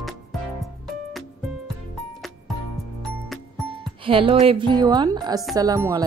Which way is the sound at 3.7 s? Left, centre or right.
Right.